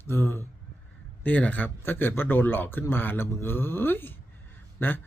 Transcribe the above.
เออ นี่แหละครับ ถ้าเกิดว่าโดนหลอกขึ้นมาแล้วมึงเอ้ย นะ